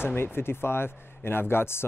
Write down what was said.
XM855, and I've got